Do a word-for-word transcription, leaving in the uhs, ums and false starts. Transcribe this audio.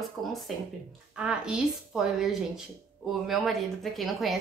Como sempre. Ah, e spoiler, gente. O meu marido, pra quem não conhece,